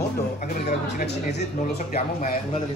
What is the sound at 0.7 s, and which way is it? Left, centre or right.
Speech, left.